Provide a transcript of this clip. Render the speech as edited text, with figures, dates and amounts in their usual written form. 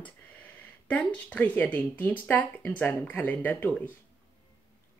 Dann strich er den Dienstag in seinem Kalender durch.